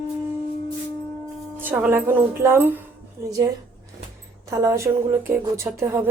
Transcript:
সকালে এখন উঠলাম, এই যে থালা বাসনগুলোকে গোছাতে হবে।